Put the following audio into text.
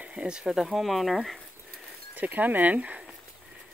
Is for the homeowner to come in.